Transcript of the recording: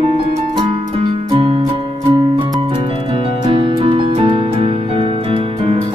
(no speech)